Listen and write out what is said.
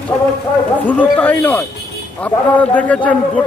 শুধু তাই নয়, আপনারা দেখেছেন।